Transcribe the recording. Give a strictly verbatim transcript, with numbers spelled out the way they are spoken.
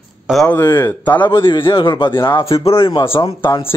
அதாவது தளபதி விஜய் அவர்கள் பார்த்தீங்கன்னா பிப்ரவரி மாதம் தான்.